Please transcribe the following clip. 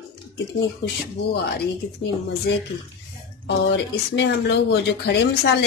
कितनी खुशबू आ रही है, कितनी मज़े की। और इसमें हम लोग वो जो खड़े मसाले।